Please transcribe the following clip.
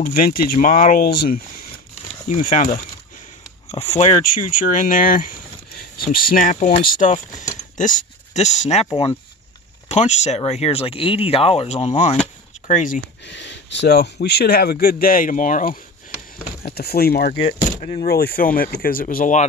Vintage models, and even found a flare choocher in there, some snap-on stuff. This snap-on punch set right here is like $80 online. It's crazy. So we should have a good day tomorrow at the flea market. I didn't really film it because it was a lot.